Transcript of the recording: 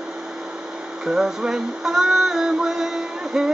'Cause when I'm with